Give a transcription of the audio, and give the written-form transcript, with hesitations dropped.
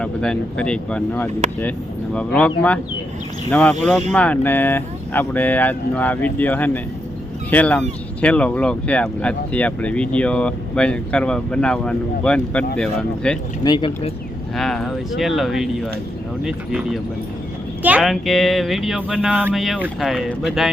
બધાને ફરી એકવાર નવા દિવસે નવા બ્લોગમાં અને આપણે આજનો આ વિડીયો છે ને છેલ્લામાં છેલ્લો બ્લોગ છે. આપણે આજથી આપણે વિડીયો બંધ કરવા બનાવવાનું બંધ કરી દેવાનું છે, નહીં કલ્પેશ? હા, હવે છેલ્લો વિડીયો આજ. હવે નથી વિડીયો બનાવવાનો, કારણ કે વિડીયો બનાવવામાં એવું થાય બધા.